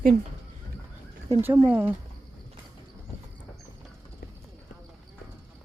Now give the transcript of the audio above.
เป็นชั่วโมง